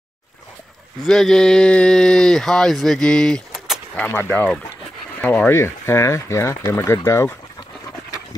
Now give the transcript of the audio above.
Ziggy! Hi, Ziggy. Hi, my dog. How are you? Huh? Yeah? You're my good dog?